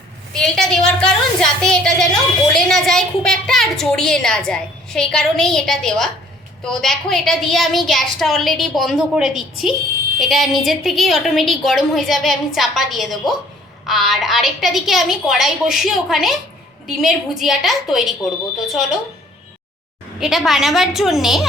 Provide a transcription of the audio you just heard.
তেলটা দেওয়ার কারণ যাতে এটা যেন গলে না যায় খুব একটা আর জড়িয়ে না যায়, সেই কারণেই এটা দেওয়া। তো দেখো, এটা দিয়ে আমি গ্যাসটা অলরেডি বন্ধ করে দিচ্ছি। এটা নিজের থেকেই অটোমেটিক গরম হয়ে যাবে, আমি চাপা দিয়ে দেবো। আর আরেকটা দিকে আমি কড়াই বসিয়ে ওখানে ডিমের ভুজিয়াটা তৈরি করব। তো চলো, এটা বানাবার জন্যে।